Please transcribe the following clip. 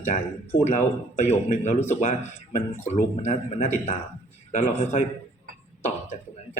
ใจ พูดแล้วประโยคนึงแล้วรู้สึกว่ามันขนลุกมันน่าติดตาม แล้วเราค่อยๆ ต่อจากตรงนั้น